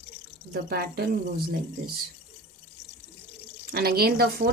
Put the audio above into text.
The pattern goes like this. And again the fourth